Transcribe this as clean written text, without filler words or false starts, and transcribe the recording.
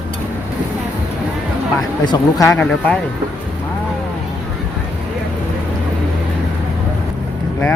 ไปส่งลูกค้ากันเร็วไป มา ถึงแล้